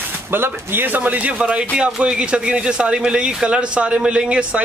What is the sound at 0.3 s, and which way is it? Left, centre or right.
Speech, right.